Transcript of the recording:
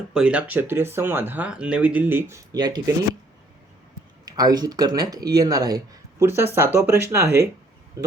पहिला क्षत्रिय संवाद हा नवी दिल्ली या ठिकाणी आयोजित करण्यात येणार आहे. पुढचा सातवा प्रश्न आहे.